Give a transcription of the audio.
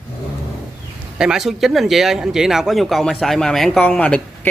Đây mã số 9 anh chị ơi, anh chị nào có nhu cầu mà xài mà mẹ con mà đực.